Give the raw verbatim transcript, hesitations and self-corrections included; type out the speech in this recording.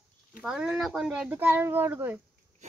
పవన్, కొంచెం red colour కూడా.